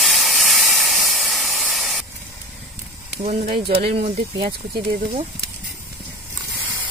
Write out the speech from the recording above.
বন্ধুরা, এই জলের মধ্যে পেঁয়াজ কুচি দিয়ে দেবো।